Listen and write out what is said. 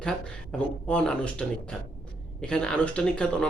খাত এবং অনানুষ্ঠানিক খাত। এখানে আনুষ্ঠানিক খাত।